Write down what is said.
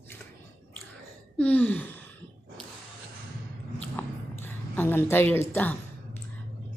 ಹಂಗಂತ ಹೇಳ್ತಾ.